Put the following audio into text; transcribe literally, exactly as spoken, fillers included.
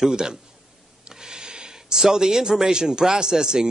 To them. So the information processing